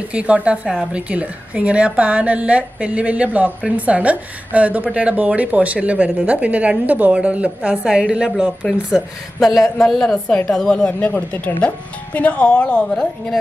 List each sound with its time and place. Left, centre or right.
0.1 s a woman's voice: centre
9.8 s speech: centre